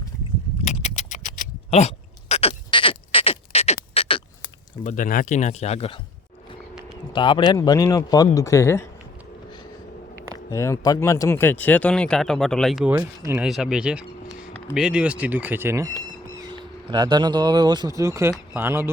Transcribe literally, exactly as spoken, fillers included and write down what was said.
હાલો, બધા નાખી નાખી આગળ. તો આપણે એને બનીનો પગ દુખે છે. એમ પગમાં તમે કંઈ છે તો નહીં, કાંટો બાટો લાગ્યો હોય એના હિસાબે છે. બે દિવસથી દુખે છે ને. રાધાનો તો હવે ઓછું દુખે, પણ આનો.